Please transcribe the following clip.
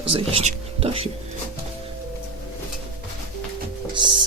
Zejść. Da się.